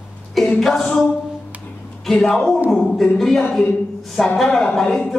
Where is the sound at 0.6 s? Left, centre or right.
Centre.